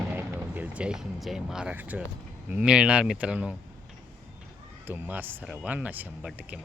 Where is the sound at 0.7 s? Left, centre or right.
Centre.